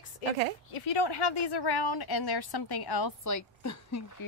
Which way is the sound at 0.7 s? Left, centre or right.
Left.